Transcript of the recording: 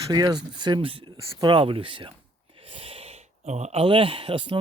Що я з цим справлюся. О, але основне.